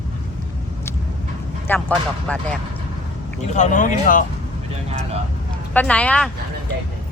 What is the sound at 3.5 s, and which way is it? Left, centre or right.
Speech, left.